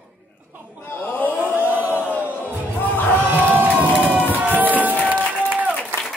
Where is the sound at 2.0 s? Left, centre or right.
Left.